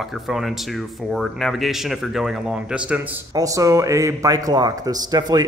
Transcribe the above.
Your phone into for navigation if you're going a long distance. Also a bike lock. This definitely